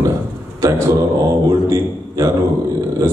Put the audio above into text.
Thanks for all world team. ಯಾರು.